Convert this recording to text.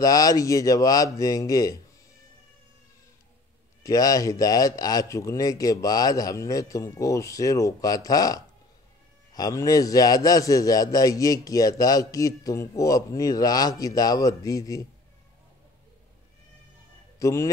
ये जवाब देंगे, क्या हिदायत आ चुकने के बाद हमने तुमको उससे रोका था? हमने ज़्यादा से ज़्यादा ये किया था कि तुमको अपनी राह की दावत दी थी। तुमने।